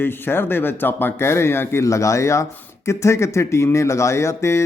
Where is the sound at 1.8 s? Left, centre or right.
Left.